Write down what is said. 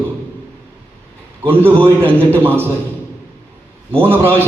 കൊണ്ടുപോയിട്ട് 5-8 മാസമായി. 3 പ്രാവശ്യം.